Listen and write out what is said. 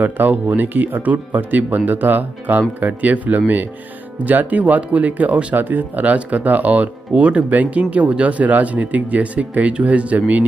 होने की अटूट प्रतिबद्धता काम करती है फिल्म में। जातिवाद को लेकर और साथ ही साथ अराजकता और वोट बैंकिंग के वजह से राजनीतिक जैसे कई जो है जमीनी।